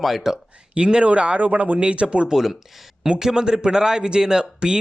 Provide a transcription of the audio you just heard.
ഇങ്ങനെ ഒരു ആരോപണം ഉന്നയിച്ചപ്പോൾ പോലും മുഖ്യമന്ത്രി പിണറായി വിജയന് പി.